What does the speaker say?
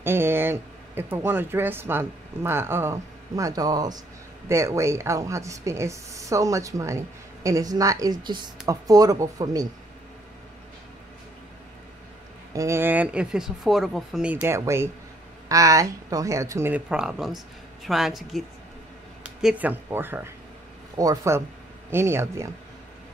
And if I want to dress my dolls that way, I don't have to spend it's so much money, and it's not, it's just affordable for me. And if it's affordable for me that way, I don't have too many problems trying to get them for her or for any of them.